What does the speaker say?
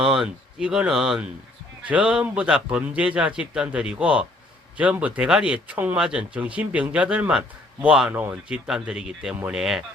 이거는 전부 다 범죄자 집단들이고 전부 대가리에 총 맞은 정신병자들만 모아놓은 집단들이기 때문에.